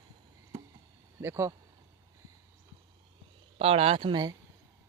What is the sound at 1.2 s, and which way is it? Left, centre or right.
Speech, centre.